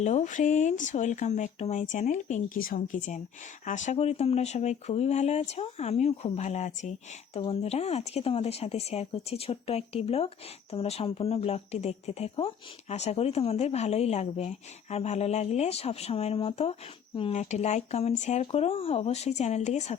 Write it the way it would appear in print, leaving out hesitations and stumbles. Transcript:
Hello friends, welcome back to my channel Pinky's Home Kitchen. আশা করি তোমরা সবাই খুবই ভালো আছো, আমিও খুব ভালো আছি। তো বন্ধুরা, আজকে তোমাদের সাথে শেয়ার করছি ছোট্ট একটি ব্লগ। তোমরা সম্পূর্ণ ব্লগটি দেখতে থেকো, আশা করি তোমাদের ভালোই লাগবে। আর ভালো লাগলে সব সময়ের মতো একটি like, comment, share করো। অবশ্যই চ্যানেলটিকে।